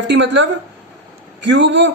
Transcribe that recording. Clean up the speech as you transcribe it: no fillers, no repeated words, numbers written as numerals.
मतलब क्यूब।